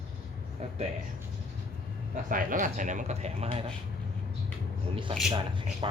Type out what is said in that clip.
แล้วแต่ ใส่แล้วกันไหนๆมันก็แถมมาให้แล้ว โอ้นี่ใส่ไม่ได้นะแข็งปัก